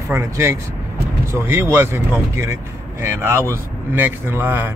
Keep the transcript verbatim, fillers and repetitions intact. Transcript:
Front of Jinx, so he wasn't gonna get it, and I was next in line.